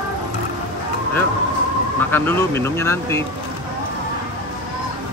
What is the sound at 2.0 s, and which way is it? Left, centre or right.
Speech, centre.